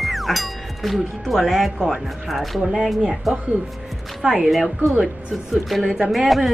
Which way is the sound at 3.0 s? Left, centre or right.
Centre.